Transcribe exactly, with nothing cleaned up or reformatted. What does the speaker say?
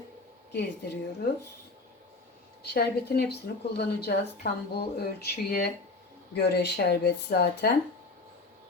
Gezdiriyoruz. Şerbetin hepsini kullanacağız. Tam bu ölçüye göre şerbet zaten.